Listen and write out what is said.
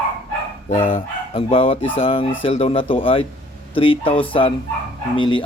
Kaya ang bawat isang cell daw na to ay 3,000 mAh.